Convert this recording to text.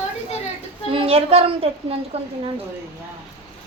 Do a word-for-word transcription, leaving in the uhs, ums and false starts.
ఎరకారం తెచ్చి నంచుకొని తినండి.